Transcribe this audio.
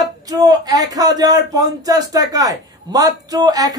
মাত্র 1050 টাকায়, মাত্র।